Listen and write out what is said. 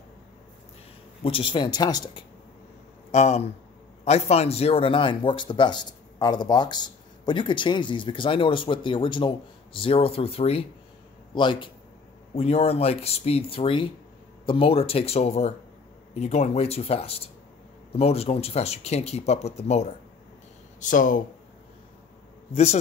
which is fantastic. I find 0 to 9 works the best out of the box, but you could change these because I noticed with the original 0 through 3, like when you're in like speed 3, the motor takes over and you're going way too fast. The motor's going too fast. You can't keep up with the motor. So this is